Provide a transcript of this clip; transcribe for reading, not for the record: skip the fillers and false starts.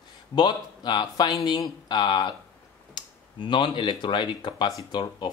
But finding a non-electrolytic capacitor of